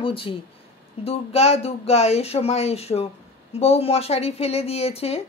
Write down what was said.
বুঝি। দুর্গা দুর্গা, এসো মা এসো। বউ মশারি ফেলে দিয়েছে।